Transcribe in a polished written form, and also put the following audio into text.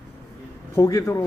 보기도로.